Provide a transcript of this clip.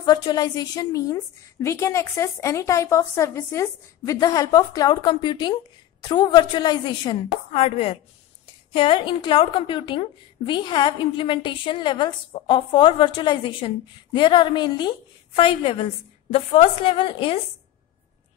Virtualization means we can access any type of services with the help of cloud computing through virtualization of hardware. Here in cloud computing, we have implementation levels for virtualization. There are mainly 5 levels. The first level is